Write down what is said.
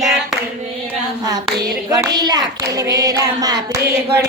ખેલવે Rama Pir ઘડીલા ખેલવે Rama Pir.